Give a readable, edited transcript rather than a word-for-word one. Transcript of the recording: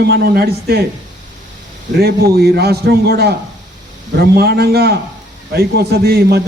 మనం నడిస్తే రేపు ఈ రాష్ట్రం కూడా బ్రహ్మాండంగా పైకి వస్తుంది. ఈ మధ్య.